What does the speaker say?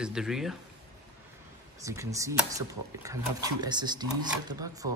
This is the rear. As you can see, it can have two SSDs at the back for